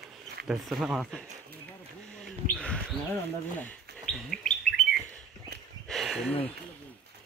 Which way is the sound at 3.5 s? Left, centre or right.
Centre.